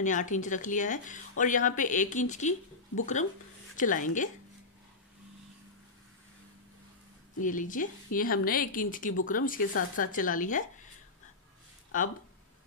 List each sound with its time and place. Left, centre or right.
0.0 s speech: left
3.7 s speech: left
7.3 s speech: left
11.9 s speech: left